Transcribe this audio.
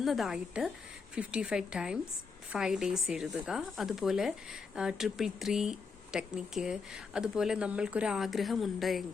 ായിട്ട് 55 times 5 days എഴുതുക. അതുപോലെ 333 technique, അതുപോലെ നമ്മൾക്കൊരാഗ്രഹമുണ്ട്.